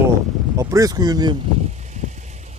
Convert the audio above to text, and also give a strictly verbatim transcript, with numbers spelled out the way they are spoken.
О, оприскую ним.